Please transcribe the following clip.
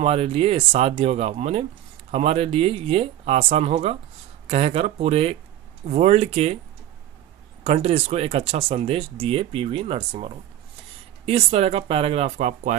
हमारे लिए साध्य होगा, माने हमारे लिए ये आसान होगा कहकर पूरे वर्ल्ड के कंट्रीज़ को एक अच्छा संदेश दिए PV Narasimha Rao. इस तरह का पैराग्राफ को आपको।